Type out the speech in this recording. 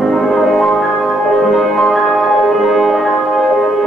(no speech)